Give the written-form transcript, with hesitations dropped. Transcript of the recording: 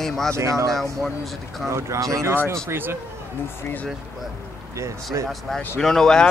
Mobbing out now, more music to come. No drama. Jane Arts, New Freezer. New Freezer, but yeah, that's last year. We don't know what